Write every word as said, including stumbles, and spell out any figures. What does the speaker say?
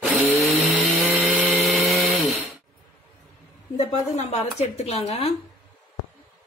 இந்த பதம் நம்ம அரைச்சி எடுத்துக்கலாங்க.